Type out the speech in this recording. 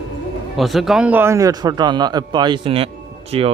我是刚刚的车长了110年。